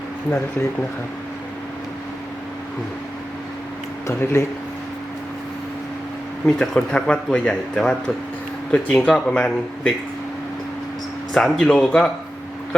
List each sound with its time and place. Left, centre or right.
4.0 s speech: left
6.4 s speech: centre
11.3 s speech: centre